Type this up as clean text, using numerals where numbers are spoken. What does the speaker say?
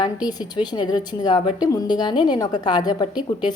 ఇలాంటి సిచ్యువేషన్ ఎదురొచ్చింది కాబట్టి ముందుగానే నేను ఒక కాజా పట్టి కుట్టేసి.